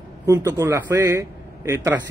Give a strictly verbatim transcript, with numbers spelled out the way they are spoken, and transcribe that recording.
Junto con la fe, eh,